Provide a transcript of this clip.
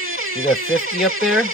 See that 50 up there?